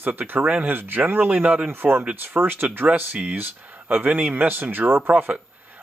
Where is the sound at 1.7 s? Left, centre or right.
Right.